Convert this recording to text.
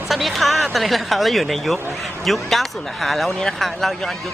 สวัสดีค่ะ ตอนนี้นะคะเราอยู่ในยุค 90 นะคะ แล้ววันนี้นะคะ เราย้อนยุค